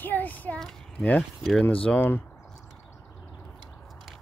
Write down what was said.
Yeah, you're in the zone.